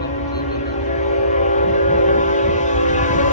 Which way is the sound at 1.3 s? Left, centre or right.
Left.